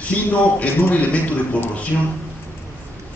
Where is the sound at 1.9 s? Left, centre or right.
Centre.